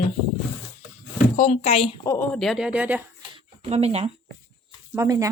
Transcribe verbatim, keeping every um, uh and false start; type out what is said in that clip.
โครงไก่โอ้โอ้เดี๋ยวเดี๋ยวเดี๋ยวเดี๋ยว มันเป็นหยัง มันเป็นหยัง